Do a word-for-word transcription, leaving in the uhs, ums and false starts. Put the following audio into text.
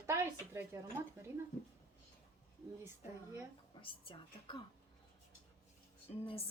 Вертаюся, третій аромат Маріна дістає. Так, ось ця така.